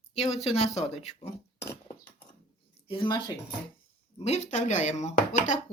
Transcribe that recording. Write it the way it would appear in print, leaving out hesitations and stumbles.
І оцю насадочку із машинки ми вставляємо отаку.